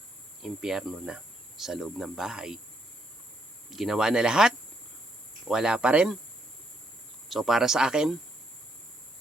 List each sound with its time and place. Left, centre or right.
0.4 s speech: centre
3.7 s speech: centre
7.3 s speech: centre